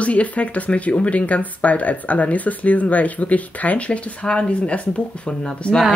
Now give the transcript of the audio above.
Josie-Effekt, das möchte ich unbedingt ganz bald als allernächstes lesen, weil ich wirklich kein schlechtes Haar an diesem ersten Buch gefunden habe. Es war